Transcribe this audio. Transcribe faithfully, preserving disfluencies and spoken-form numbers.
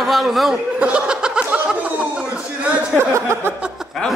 Cavalo, não? Coloca o tirante.